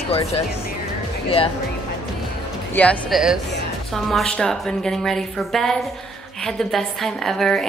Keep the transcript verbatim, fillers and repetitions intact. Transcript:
Gorgeous. Yeah. Yes, it is. So I'm washed up and getting ready for bed. I had the best time ever.